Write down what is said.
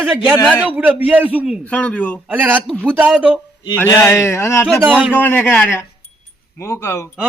છે, ઘેર ના જવું બુડો, બિયાય છું હું. શાનો બીવો? એટલે રાતનું ભૂત આવે તો. અલ્યા ઈ નહીં. એ, અને આટલે ફોન કરવાને કે આર્યા. હું કહું.